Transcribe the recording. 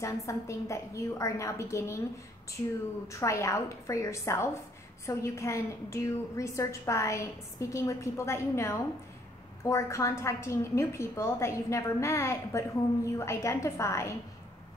Done something that you are now beginning to try out for yourself. So you can do research by speaking with people that you know or contacting new people that you've never met but whom you identify.